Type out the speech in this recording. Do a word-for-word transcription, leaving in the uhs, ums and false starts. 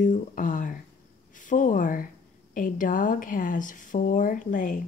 U R. Four. A dog has four legs.